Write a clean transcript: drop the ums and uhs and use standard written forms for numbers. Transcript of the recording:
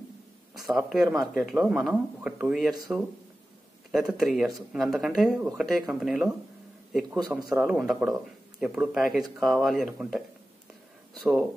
Software మార్కెట్లో మనం ఒక 2 ఇయర్స్ లేదా 3 ఇయర్స్, అంతకంటే ఒకటే కంపెనీలో ఎక్కువ సంవత్సరాలు ఉండకూడదు ఎప్పుడు ప్యాకేజ్ కావాలి అనుకుంటే. సో.